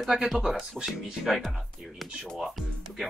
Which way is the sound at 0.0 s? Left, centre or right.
Centre.